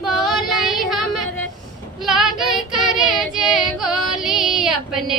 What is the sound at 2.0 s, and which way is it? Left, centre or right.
Child singing, centre.